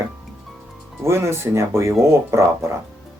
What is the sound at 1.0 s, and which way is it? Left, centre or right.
Speech, right.